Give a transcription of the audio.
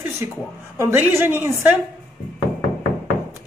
C'est quoi؟ On dirait جاني إنسان.